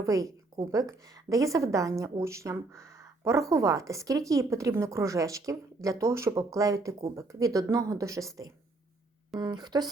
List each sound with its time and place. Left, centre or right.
0.0 s a woman's voice: centre